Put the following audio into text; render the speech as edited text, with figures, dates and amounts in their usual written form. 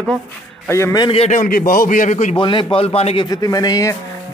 को ये main gate है, उनकी बहू भी अभी कुछ बोल पाने की स्थिति में नहीं है।